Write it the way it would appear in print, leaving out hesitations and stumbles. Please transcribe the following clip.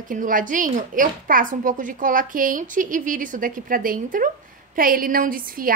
Aqui no ladinho, eu passo um pouco de cola quente e viro isso daqui pra dentro, pra ele não desfiar.